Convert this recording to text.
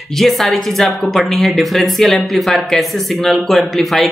ये सारी चीजें आपको पढ़नी है। डिफरेंशियल एम्पलीफायर कैसे सिग्नल को एम्पलीफाई